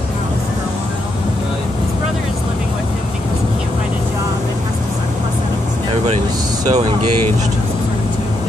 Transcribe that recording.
House for a while. His brother is living with him because he can't find a job and has to suck pus out of his neck. Everybody is so engaged. Some sort of tube.